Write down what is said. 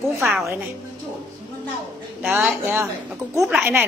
Cúp vào đây này. Đấy, thấy không? Nó cứ cúp lại này.